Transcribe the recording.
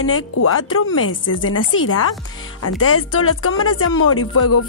Tiene 4 meses de nacida. Ante esto, las cámaras de Amor y Fuego.